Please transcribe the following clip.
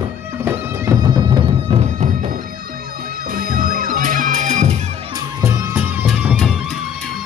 (no speech)